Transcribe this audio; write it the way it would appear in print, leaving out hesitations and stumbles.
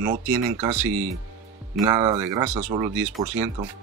No tienen casi nada de grasa, solo 10%.